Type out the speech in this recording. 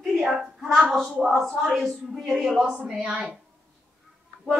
Keliya kalaab oo soor iyo suugo yar iyo loo sameeyaaye. Waa.